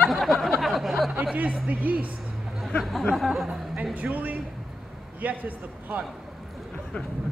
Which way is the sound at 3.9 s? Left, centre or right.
Right.